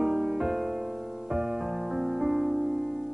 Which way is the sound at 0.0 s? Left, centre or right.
Centre.